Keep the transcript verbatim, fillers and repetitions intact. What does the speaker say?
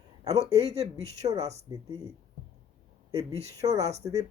এবং এই যে বিশ্ব রাজনীতি, এই বিশ্ব রাজনীতি।